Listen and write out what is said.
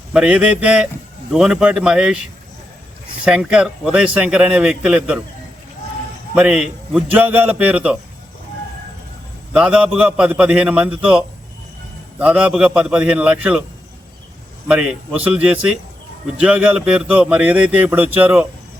మరి ఏదైతే దోనిపాటి మహేష్, శంకర్, ఉదయ్ శంకర్ అనే వ్యక్తులు ఇద్దరు మరి ఉద్యోగాల పేరుతో దాదాపుగా 10-15 మందితో దాదాపుగా 10-15 లక్షలు మరి వసూలు చేసి ఉద్యోగాల పేరుతో మరి ఏదైతే ఇప్పుడు వచ్చారో.